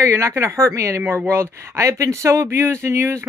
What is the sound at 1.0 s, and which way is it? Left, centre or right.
Speech, right.